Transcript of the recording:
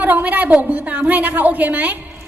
ร้องไม่ได้โบกมือตามให้นะคะ โอเคไหม